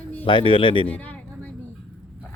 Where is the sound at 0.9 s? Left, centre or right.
Left.